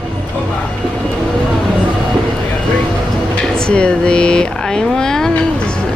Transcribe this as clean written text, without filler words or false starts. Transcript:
To the island.